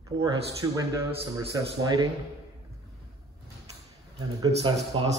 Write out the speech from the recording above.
Four has two windows, some recessed lighting, and a good sized closet.